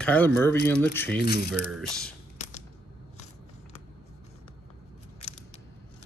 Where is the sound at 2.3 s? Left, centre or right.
Left.